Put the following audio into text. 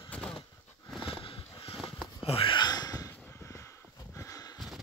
Oh yeah.